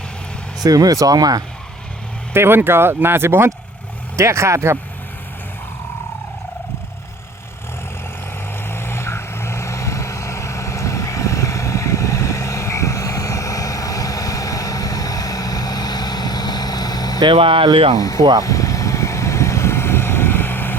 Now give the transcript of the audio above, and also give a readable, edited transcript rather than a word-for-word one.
ซื้อมือสองมา แต่เพิ่นก็น่าสิบ่ทันแกะขาดครับ แต่ว่าเรื่องพวก